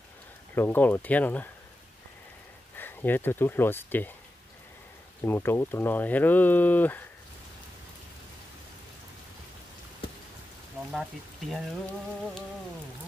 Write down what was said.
Luồng có lỗ thiên rồi nè. Giờ tôi tú lột chị thì một chỗ tụi nó hết rồi. Nó na thì tiền.